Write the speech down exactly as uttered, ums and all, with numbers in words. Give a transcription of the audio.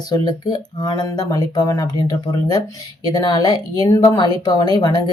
சொல்லுக்கு ஆனந்தம் அளிப்பவன் அப்படின்ற பொருளுங்க. இதனால் இன்பம் அளிப்பவனை வணங்கு.